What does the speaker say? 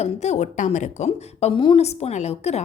வந்து ஒட்டாமல் இருக்கும். இப்போ 3 ஸ்பூன் அளவுக்கு.